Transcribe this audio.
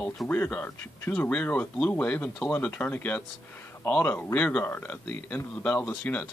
To rearguard. Choose a rearguard with Blue Wave until end of turn it gets auto rearguard. At the end of the battle, this unit.